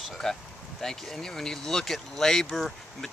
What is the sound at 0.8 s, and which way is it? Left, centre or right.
Speech, centre.